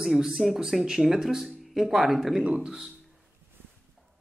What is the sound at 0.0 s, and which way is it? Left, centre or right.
Speech, centre.